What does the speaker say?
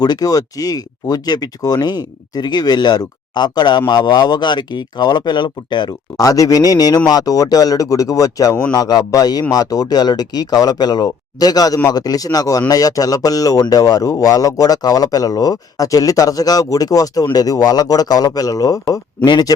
గుడికి వచ్చి పూజ చేపించుకొని తిరిగి వెళ్ళారు. అక్కడ మా బావగారికి కవల పిల్లలు పుట్టారు. అది విని నేను మా తోటి అల్లుడి గుడికి వచ్చాము. నాకు అబ్బాయి, మా తోటి అల్లుడికి కవల పిల్లలు. అంతేకాదు, మాకు తెలిసి నాకు అన్నయ్య చల్లపల్లిలో ఉండేవారు, వాళ్ళకు కూడా కవల పిల్లలు. నా చెల్లి తరచుగా గుడికి వస్తూ ఉండేది, వాళ్ళకు కూడా కవల పిల్లలు. నేను.